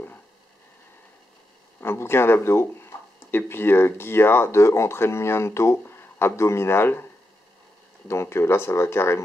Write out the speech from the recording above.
Un bouquin d'abdos. Et puis Guia de entrenamiento abdominal. Donc là, ça va carrément.